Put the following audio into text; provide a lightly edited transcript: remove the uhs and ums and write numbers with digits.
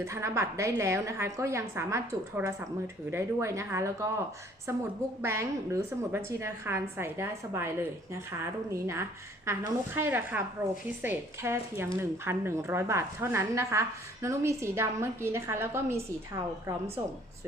ธนบัตรได้แล้วนะคะ ก็ยังสามารถจุโทรศัพท์มือถือได้ด้วยนะคะ แล้วก็สมุด book bank หรือสมุดบัญชีธนาคารใส่ได้สบายเลยนะคะ รุ่นนี้นะอ่ะน้องนุกให้ราคาโปรพิเศษแค่เพียง 1,100 บาทเท่านั้นนะคะ น้องนุกมีสีดำเมื่อกี้นะคะ แล้วก็มีสีเทาพร้อมส่ง